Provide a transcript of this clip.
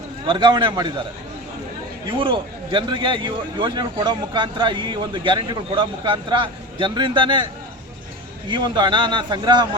ವರ್ಗಾವಣೆ ಮಾಡಿದ್ದಾರೆ. ಇವರು ಜನರಿಗೆ ಈ ಯೋಜನೆಗಳು ಕೊಡೋ ಮುಖಾಂತರ, ಈ ಒಂದು ಗ್ಯಾರಂಟಿಗಳು ಕೊಡೋ ಮುಖಾಂತರ ಜನರಿಂದನೇ ಈ ಒಂದು ಹಣನ ಸಂಗ್ರಹ.